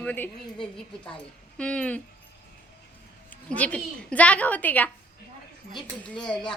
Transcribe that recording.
मध्ये. मी जिपीत आले. जीप जागा होती का? जिपीत.